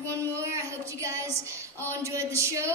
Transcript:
One more. I hope you guys all enjoyed the show.